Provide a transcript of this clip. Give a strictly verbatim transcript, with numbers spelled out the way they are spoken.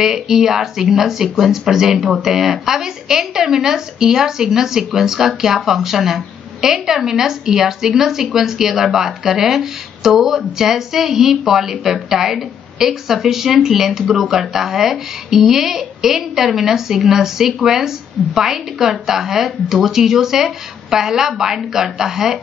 E R signal sequence present होते हैं। अब इस N terminus E R signal sequence का क्या फंक्शन है? N terminus E R signal sequence की अगर बात करें तो जैसे ही पॉलीपेप्टाइड एक sufficient length grow करता है, ये N terminus signal sequence bind करता है दो चीजों से। पहला बाइंड करता है।